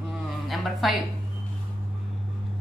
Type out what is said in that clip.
Number 5.